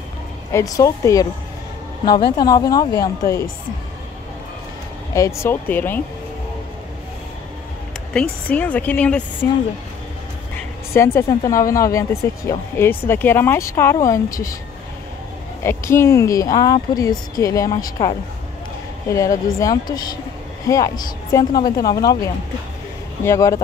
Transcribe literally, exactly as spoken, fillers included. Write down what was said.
É de solteiro. noventa e nove reais e noventa centavos esse. É de solteiro, hein? Tem cinza, que lindo esse cinza. cento e sessenta e nove reais e noventa centavos esse aqui, ó. Esse daqui era mais caro antes. É King. Ah, por isso que ele é mais caro. Ele era duzentos reais. cento e noventa e nove reais e noventa centavos. E agora tá